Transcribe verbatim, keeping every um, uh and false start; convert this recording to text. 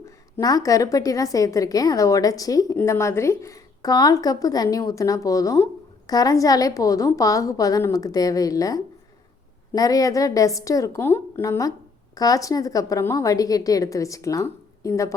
நான் கருப்பட்டி தான் சேர்த்துருக்கேன். அதை உடச்சி இந்த மாதிரி கால் கப்பு தண்ணி ஊற்றுனா போதும், கரைஞ்சாலே போதும். பாகு பதம் நமக்கு தேவையில்லை. நிறைய இதில் டஸ்ட்டு இருக்கும். நம்ம காய்ச்சினதுக்கப்புறமா வடிகட்டி எடுத்து வச்சுக்கலாம். இந்த.